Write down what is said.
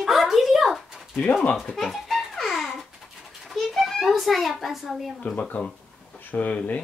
Aa, giriyor. Giriyor mu hakikaten? Girdi. Baba sen yap, ben sallayamam. Dur bakalım. Şöyle.